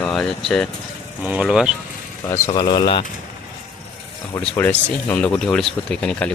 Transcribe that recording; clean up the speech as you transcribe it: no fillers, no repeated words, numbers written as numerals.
আজ হচ্ছে মঙ্গলবার, তো আজ সকালবেলা হরিশপুর এসেছি, নন্দকুটি হরিশপুর। তো এখানে কালী।